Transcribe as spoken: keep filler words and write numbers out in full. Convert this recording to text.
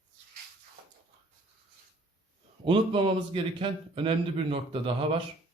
Unutmamamız gereken önemli bir nokta daha var.